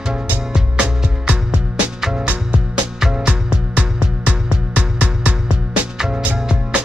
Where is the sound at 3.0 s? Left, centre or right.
Centre.